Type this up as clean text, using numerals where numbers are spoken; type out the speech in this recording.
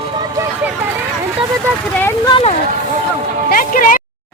ఎంత పెద్ద crane. Crane.